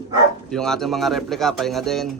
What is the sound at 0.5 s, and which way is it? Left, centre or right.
Speech, centre.